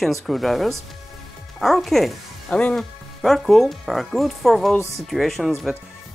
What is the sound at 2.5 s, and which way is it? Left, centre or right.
Speech, centre.